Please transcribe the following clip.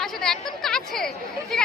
আসে না, একদম কাছে, ঠিক।